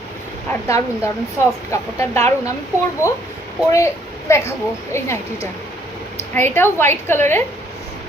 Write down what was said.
আর দারুণ দারুণ সফট কাপড়টা, দারুণ। আমি পরবো, পরে দেখাবো এই নাইটিটা। আর এটাও হোয়াইট কালারের।